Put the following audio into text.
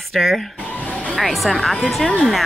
All right, so I'm at the gym now.